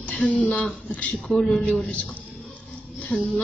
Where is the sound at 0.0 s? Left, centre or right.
Left.